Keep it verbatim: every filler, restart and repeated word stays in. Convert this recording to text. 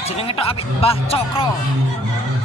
Jenenge tok apik, Mbah Cokro.